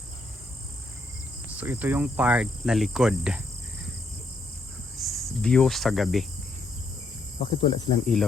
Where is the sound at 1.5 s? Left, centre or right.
Centre.